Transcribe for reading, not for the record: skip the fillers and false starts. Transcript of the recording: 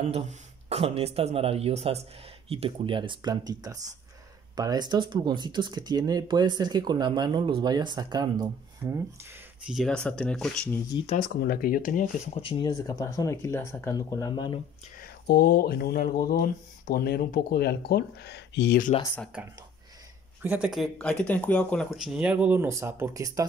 Con estas maravillosas y peculiares plantitas. Para estos pulgoncitos que tiene, puede ser que con la mano los vayas sacando. Si llegas a tener cochinillitas como la que yo tenía, que son cochinillas de caparazón, hay que irlas sacando con la mano. O en un algodón poner un poco de alcohol y irlas sacando. Fíjate que hay que tener cuidado con la cochinilla algodonosa porque está